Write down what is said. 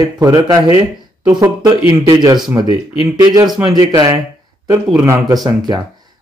फरक आहे तो फक्त इंटेजर्समध्ये. इंटेजर्स म्हणजे काय, तर पूर्णांक संख्या.